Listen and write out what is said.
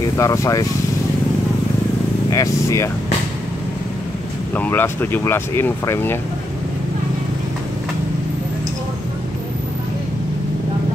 Sekitar size S ya, 16-17 in framenya.